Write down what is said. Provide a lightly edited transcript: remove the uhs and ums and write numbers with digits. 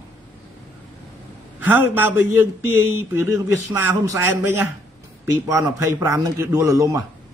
ហើយបើយើងទាយពីរឿងវាសនាហ៊ុនសែនវិញណា2025ហ្នឹងគឺដួលរលំ។